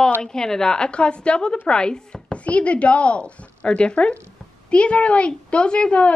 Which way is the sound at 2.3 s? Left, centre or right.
Left.